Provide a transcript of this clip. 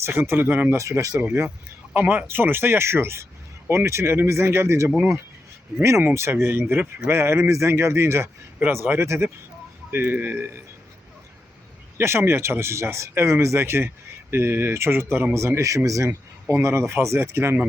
Sıkıntılı dönemler, süreçler oluyor. Ama sonuçta yaşıyoruz. Onun için elimizden geldiğince bunu minimum seviyeye indirip veya elimizden geldiğince biraz gayret edip yaşamaya çalışacağız. Evimizdeki çocuklarımızın, eşimizin, onlara da fazla etkilenmemesi.